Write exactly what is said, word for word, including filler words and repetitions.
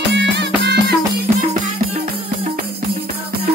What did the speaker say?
(no speech)